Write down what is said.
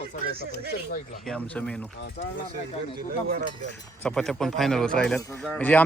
हे आमचं मेनू. चपात्या पण फायनल होत राहिल्यात म्हणजे.